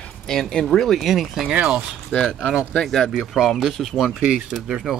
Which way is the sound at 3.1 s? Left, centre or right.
Centre.